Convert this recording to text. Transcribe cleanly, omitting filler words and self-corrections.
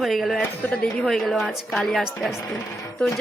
হয়ে গেল, এতটা দেরি হয়ে গেল আজ কালী আসতে আসতে। তো।